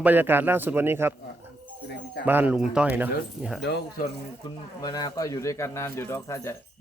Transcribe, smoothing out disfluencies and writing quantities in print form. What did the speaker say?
บรรยากาศล่าสุดวันนี้ครับ บ้านลุงต้อยเนาะนี่ฮะ เดี๋ยวส่วนคุณมานาก็อยู่ด้วยกันนานอยู่ดอกถ้าจะ